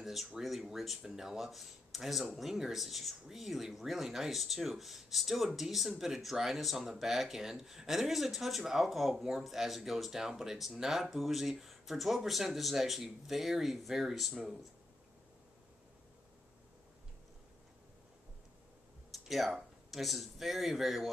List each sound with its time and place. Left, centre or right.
0.0 s speech: centre
19.1 s speech: centre